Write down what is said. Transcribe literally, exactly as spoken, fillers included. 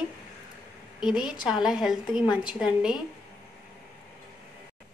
ఇది చాలా హెల్త్కి మంచిదండి.